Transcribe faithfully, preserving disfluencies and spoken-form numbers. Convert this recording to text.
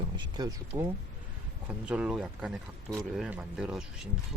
시켜주고 관절로 약간의 각도를 만들어 주신 후.